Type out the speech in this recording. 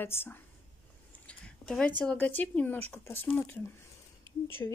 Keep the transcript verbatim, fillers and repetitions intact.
Давайте логотип немножко посмотрим. Ничего.